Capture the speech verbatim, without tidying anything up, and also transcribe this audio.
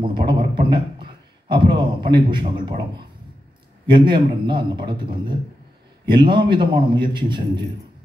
மூணு படம் ஒர்க் பண்ணேன். அப்புறம் பன்னீர் புஷ்பங்கள் படம், கங்கை அமரன் தான் அந்த படத்துக்கு வந்து எல்லா விதமான முயற்சியும் செஞ்சு.